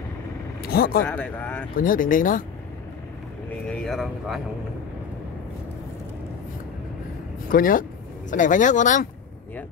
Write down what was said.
Ủa, có nhớt đen đen đó. Nghi nghi đó đâu phải không. Có nhớt. Cái này phải nhớt không Tám?